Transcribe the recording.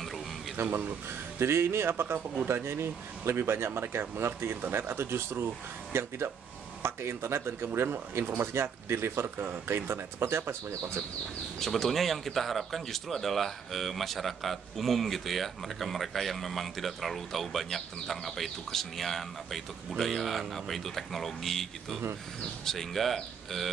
Room gitu. Common room. Jadi ini apakah penggunanya ini lebih banyak mereka yang mengerti internet atau justru yang tidak pakai internet dan kemudian informasinya deliver ke internet? Seperti apa sebenarnya konsepnya? Sebetulnya yang kita harapkan justru adalah masyarakat umum gitu ya, mereka-mereka yang memang tidak terlalu tahu banyak tentang apa itu kesenian, apa itu kebudayaan, apa itu teknologi gitu. Sehingga